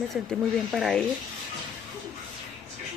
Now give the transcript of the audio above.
Me sentí muy bien para ir.